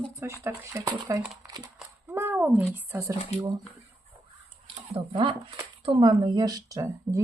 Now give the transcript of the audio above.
Bo coś tak się tutaj mało miejsca zrobiło. Dobra, tu mamy jeszcze.